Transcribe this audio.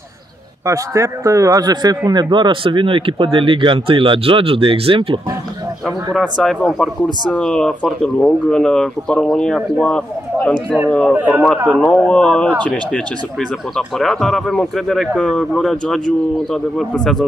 Așteaptă AJF Hunedoara să vină o echipă de Liga 1 la Giurgiu, de exemplu? Ne-am bucurat să aibă un parcurs foarte lung în Cupa României, acum într-un format nou, cine știe ce surprize pot apărea, dar avem încredere că Gloria Giurgiu într-adevăr prestează.